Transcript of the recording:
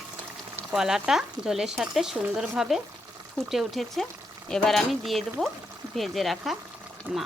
কলাটা ঝোলের সাথে সুন্দরভাবে ফুটে উঠেছে। এবার আমি দিয়ে দেবো ভেজে রাখা মাছ।